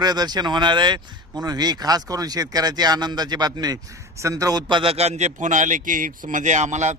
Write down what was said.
सूर्यदर्शन होणार आहे. म्हणून ही खास करून शेतकऱ्याची आनंदाची बातमी. संत्र उत्पादकांचे फोन आले की म्हणजे आम्हाला.